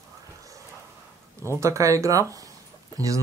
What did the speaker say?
Ну, такая игра. Не знаю.